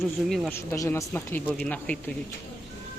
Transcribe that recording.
Зрозуміла, що навіть нас на хлібові нахитують.